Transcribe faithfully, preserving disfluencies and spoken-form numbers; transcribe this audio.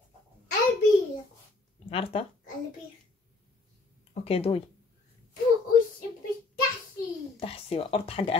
Albi. Maxaa rabtaa? Albi. Okay, doei. Taxi. Taxi waa orta xagga.